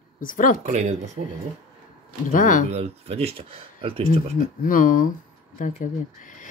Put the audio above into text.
Zwrot. Kolejne dwa słowa, no. Dwa. 20. Ale tu jeszcze masz P. No, tak ja wiem.